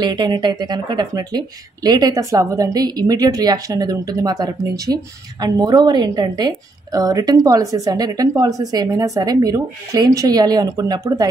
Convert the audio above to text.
Late అయినట్టయితే కనుక definitely late అయితే అసలు అవ్వదండి, ఇమీడియట్ రియాక్షన్ అనేది ఉంటుంది మా తరపు నుంచి. And more over ఏంటంటే రిటర్న్ పాలసీస్ అండి. రిటర్న్ పాలసీస్ ఏమైనా సరే మీరు క్లెయిమ్ చేయాలి అనుకున్నప్పుడు.